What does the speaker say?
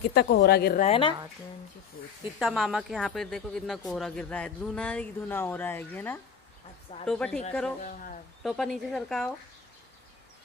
कितना कोहरा गिर रहा है ना, कितना मामा के यहाँ पे देखो कितना कोहरा गिर रहा है, धुना ही धुना हो रहा है ना। टोपा ठीक करो, टोपा नीचे सरकाओ।